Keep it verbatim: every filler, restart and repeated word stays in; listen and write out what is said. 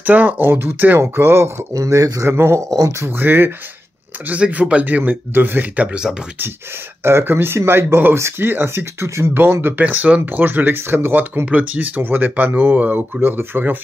Certains en doutaient encore, on est vraiment entouré, je sais qu'il faut pas le dire, mais de véritables abrutis. Euh, comme ici Mike Borowski, ainsi que toute une bande de personnes proches de l'extrême droite complotiste. On voit des panneaux euh, aux couleurs de Florian.